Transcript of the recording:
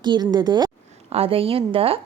இருந்தது, அதையும் இந்த.